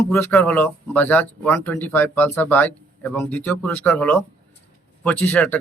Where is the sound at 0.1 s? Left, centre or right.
Centre.